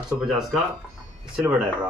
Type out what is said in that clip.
850 का silver diaphragm.